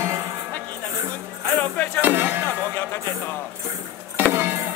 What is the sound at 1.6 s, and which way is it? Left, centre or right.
Music, centre.